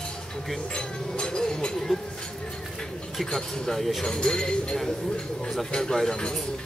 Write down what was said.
Bugün bu mutluluk iki katında yaşandı. Hem Zafer Bayramımız.